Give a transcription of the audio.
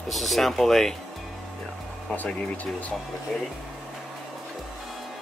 This is sample A. Yeah. First I give it to you sample A. Okay.